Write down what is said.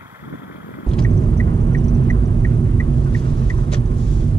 (no speech)